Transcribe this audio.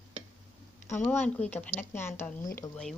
เมื่อวานคุยกับพนักงานตอนมืดเอาไว้